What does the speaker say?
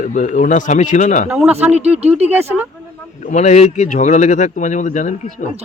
ওনার স্বামী ছিল না? না, ওনার স্বামী ডিউটি গেছিল। মানে এই কি ঝগড়া লেগে থাকতো মাঝে মধ্যে, জানেন কিছু?